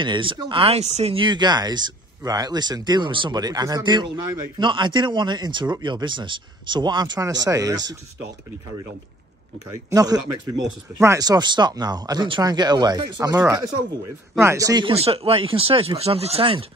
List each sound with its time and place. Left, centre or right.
0.0 s speech: centre
9.8 s speech: centre